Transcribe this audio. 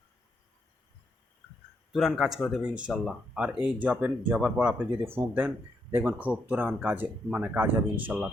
তুরান কাজ করে দেবে ইনশাল্লাহ। আর এই জপার পর আপনি যদি ফুঁক দেন, দেখবেন খুব তুরান কাজ, মানে কাজ হবে ইনশাল্লাহ।